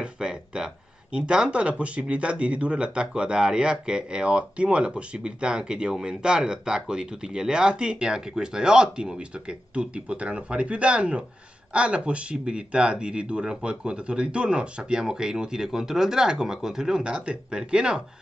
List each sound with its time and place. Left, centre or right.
0.0 s speech: right